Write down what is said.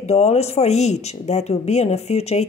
for each. That will be on a future.